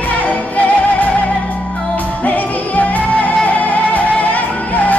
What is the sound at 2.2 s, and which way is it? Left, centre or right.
Music, left.